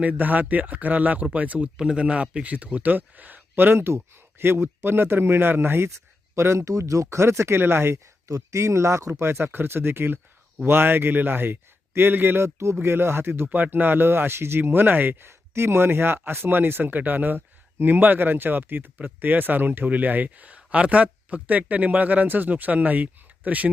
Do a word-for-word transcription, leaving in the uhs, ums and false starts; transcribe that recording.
दहा ते अकरा लाख रुपयाचं उत्पन्न त्यांना अपेक्षित होतं, परंतु हे उत्पन्न तर मिळणार नाहीच, परंतु जो खर्च केलेला आहे तो तीन लाख रुपयाचा खर्च देखील वाया गेलेला आहे. तेल गेलं, तूप गेलं, हाती धुपाटणं आलं, अशी जी म्हण आहे ती म्हण ह्या आसमानी संकटानं निंबाळकरांच्या बाबतीत प्रत्ययास आणून ठेवलेली आहे. अर्थात फक्त एकट्या निंबाळकरांचंच नुकसान नाही, तर शिंदे.